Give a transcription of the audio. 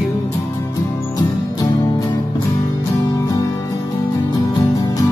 You.